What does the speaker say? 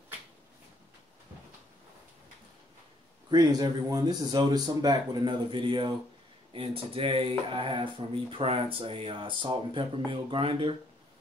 Greetings everyone, this is Otis. I'm back with another video, and today I have from Eprints a salt and pepper mill grinder.